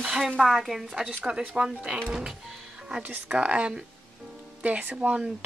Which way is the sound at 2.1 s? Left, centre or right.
Centre.